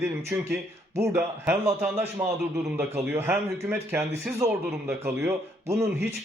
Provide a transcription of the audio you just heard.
Çünkü burada hem vatandaş mağdur durumda kalıyor hem hükümet kendisi zor durumda kalıyor. Bunun hiç